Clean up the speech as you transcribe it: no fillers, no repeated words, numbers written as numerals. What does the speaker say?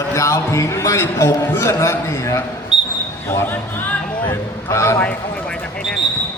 ยาวทิ้งไม่ตกเพื่อนนะนี่ฮะ บอล เป็นการ เขาไวๆเขาไวๆจะให้แน่น